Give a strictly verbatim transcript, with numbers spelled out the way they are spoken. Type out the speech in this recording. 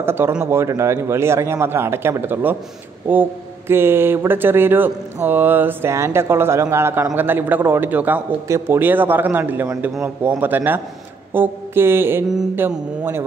തുറന്ന് പോയിട്ടുണ്ട്. അതിന് വെളി ഇറങ്ങിയാൽ മാത്രമേ അടയ്ക്കാൻ പറ്റത്തുള്ളൂ. ഓക്കെ, ഇവിടെ ചെറിയൊരു സ്റ്റാൻഡൊക്കെ ഉള്ള സ്ഥലം കാണാം കാണാം. നമുക്ക് എന്തായാലും ഇവിടെ കൂടെ ഓടിച്ച് നോക്കാം. ഓക്കെ, പൊടിയൊക്കെ പറക്കുന്നുണ്ടല്ലേ വണ്ടി പോകുമ്പോൾ തന്നെ. ഓക്കെ, എന്റെ മോനെ.